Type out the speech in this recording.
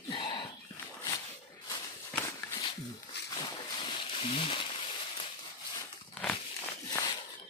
Так. Ну.